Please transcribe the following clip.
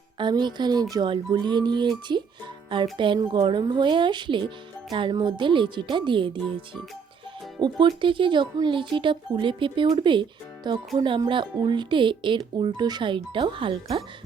আমি এখানে জল বুলিয়ে নিয়েছি আর প্যান গরম হয়ে আসলে তার মধ্যে লেচিটা দিয়ে দিয়েছি। উপর থেকে যখন লেচিটা ফুলে ফেপে উঠবে তখন আমরা উল্টে এর উল্টো সাইডটাও হালকা।